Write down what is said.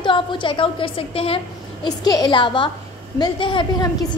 तो आप वो चेकआउट कर सकते हैं। इसके अलावा मिलते हैं फिर हम किसी।